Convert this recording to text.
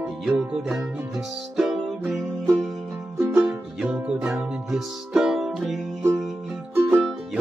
You'll go down in history. You'll go down in history.